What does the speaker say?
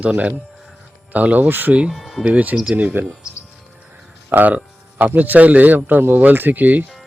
নেন, তাহলে অবশ্যই ভেবেচিন্তে নেবেন। আর আপনি চাইলে আপনার মোবাইল থেকেই।